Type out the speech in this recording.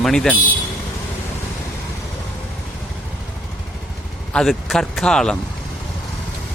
மனிதன். அது கற்காலம்.